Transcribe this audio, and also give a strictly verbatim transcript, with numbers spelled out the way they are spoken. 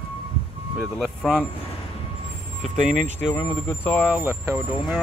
We have the left front, fifteen inch steel rim with a good tire, left power door mirror.